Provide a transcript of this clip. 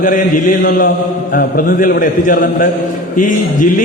നമുക്കറിയാം, ജില്ലയിൽ നിന്നുള്ള പ്രതിനിധികൾ ഇവിടെ എത്തിച്ചേർന്നിട്ടുണ്ട്. ഈ ജില്ലയിൽ.